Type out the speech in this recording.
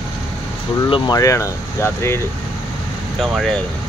Full മഴയാണ്, രാത്രിയിൽ ഒക്കെ മഴയായിരുന്നു.